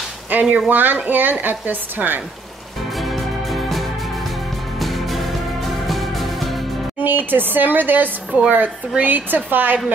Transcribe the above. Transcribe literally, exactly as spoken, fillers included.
And your wine in at this time. You need to simmer this for three to five minutes.